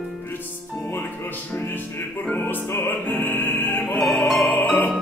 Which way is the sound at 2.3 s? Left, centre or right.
Left.